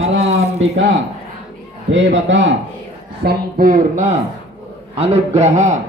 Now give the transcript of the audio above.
పరాంబిక దేవత సంపూర్ణ అనుగ్రహ.